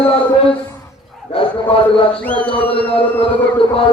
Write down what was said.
గరికపాటి లక్ష్మీ చౌదరి గారు పెదగొట్టిపాడు.